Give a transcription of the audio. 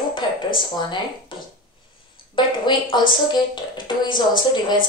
Two factors 1 and b. But we also get 2 is also divisible.